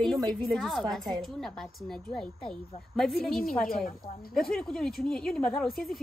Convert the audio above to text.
You know my village is Sawa basi fertile. Chuna, but najua haitaiva. My village is Mimi ndio fertile. nakwambia. Gatwiri, kuja unichunie. Hiyo ni madhara, siwezi.